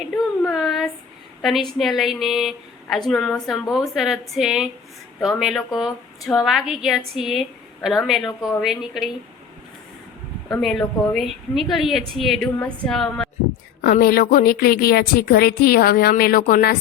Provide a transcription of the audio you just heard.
ડુમસ તનિષને લઈને. આજનો મોસમ બહુ સરસ છે. તો અમે લોકો 6 વાગી ગયા છીએ અને અમે લોકો હવે નીકળીએ છીએ ડુમસ જવામાં. અમે લોકો નીકળી ગયા છીએ ઘરેથી. હવે અમે લોકો.